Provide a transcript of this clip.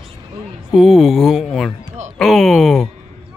Ooh, good one. Oh.